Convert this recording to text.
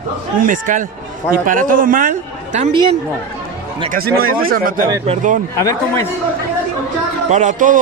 Un mezcal. Y para todo mal, también. No. Casi no es esa, Mateo. Perdón. A ver cómo es. Para todo.